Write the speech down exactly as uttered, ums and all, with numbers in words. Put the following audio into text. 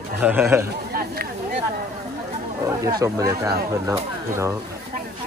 โอ้เดี๋ยวชมบรรยากาศเพิ่นเนาะพี่น้อง